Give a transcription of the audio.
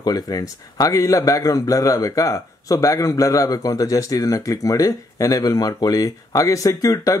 Friends. ಹಾಗೆ ಇಲ್ಲ back ground blur ಆಗಬೇಕಾ? So back ground blur ಆಗಬೇಕು ಅಂತ ಜಸ್ಟ್ ಇದನ್ನ ಕ್ಲಿಕ್ ಮಾಡಿ ಎನೇಬಲ್ ಮಾಡ್ಕೊಳ್ಳಿ. ಹಾಗೆ ಸೆಕ್ಯೂರ್ ಟೈಪ್.